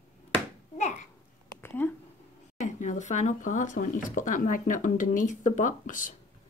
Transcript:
There. Okay. Now the final part, I want you to put that magnet underneath the box.